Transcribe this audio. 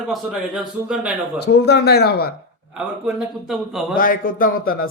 500 টাকা যান, সুলতান ডাইন অফার। সুলতান ডাইন আবার। আবার কোন না কুত্তা মুত্তা অফার। ভাই, কুত্তা মতো না।